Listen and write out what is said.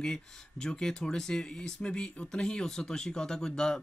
जो कि थोड़े से इसमें भी उतने ही सतोशी का होता है, कोई।